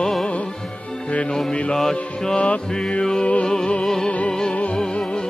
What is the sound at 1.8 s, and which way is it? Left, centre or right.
Mantra, centre.